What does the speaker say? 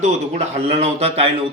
होतं, कुठं हल्ला नव्हता, काय नव्हतं.